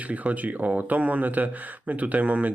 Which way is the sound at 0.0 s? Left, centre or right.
Right.